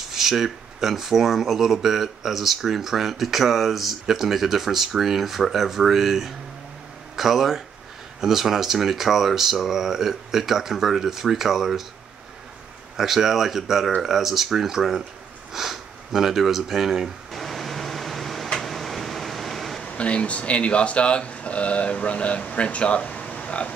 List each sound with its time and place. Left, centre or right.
0.1 s speech: centre
12.9 s speech: centre
15.5 s sniff: centre
18.5 s a sound: centre
20.0 s speech: left